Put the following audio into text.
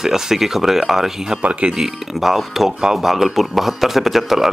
से 80 की खबरें आ रही हैं पर केजी भाव। थोक भाव भागलपुर 72 से 75।